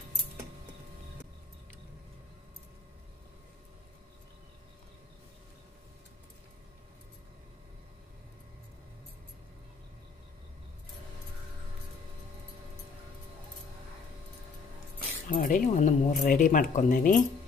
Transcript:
ನೋಡಿ, ಒಂದು 3 ರೆಡಿ ಮಾಡ್ಕೊಂಡೇನಿ.